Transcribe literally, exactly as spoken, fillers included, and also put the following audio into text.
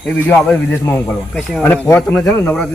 એ video આપણે વિદેશમાં મોકલવાનો. કશો અને ફોન તમને છે ને નવરાત્રી.